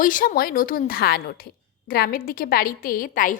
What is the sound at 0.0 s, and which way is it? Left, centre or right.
A woman's voice, left.